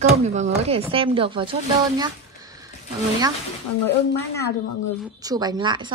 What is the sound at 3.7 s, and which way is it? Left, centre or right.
Speech, left.